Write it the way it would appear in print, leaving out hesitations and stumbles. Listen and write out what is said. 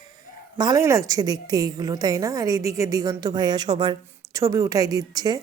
ভালোই লাগছে দেখতে এইগুলো, তাই না? আর এইদিকে দিগন্ত ভাইয়া সবার ছবি উঠাই দিচ্ছে।